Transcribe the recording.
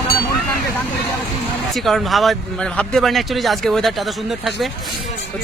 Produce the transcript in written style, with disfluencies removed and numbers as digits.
কারণ ভাবতে পারিনি অ্যাকচুয়ালি যে আজকে ওয়েদারটা এত সুন্দর থাকবে।